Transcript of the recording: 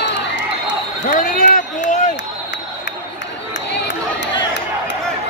Turn it up, boy!